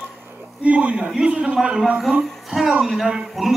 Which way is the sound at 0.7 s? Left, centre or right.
Right.